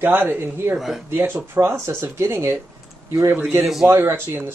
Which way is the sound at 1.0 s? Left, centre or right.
Right.